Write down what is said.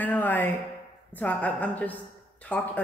Kind of like, so I'm just talking.